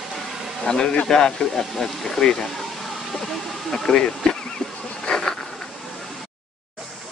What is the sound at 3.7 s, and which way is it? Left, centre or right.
Speech, centre.